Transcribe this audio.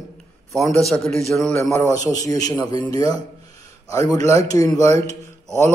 Founder Secretary General, MRO Association of India. I would like to invite all